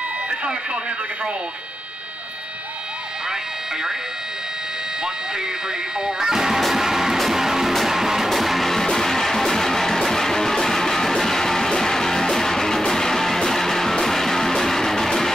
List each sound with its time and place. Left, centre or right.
5.9 s speech: centre
7.2 s music: centre
8.3 s music: centre
8.8 s music: centre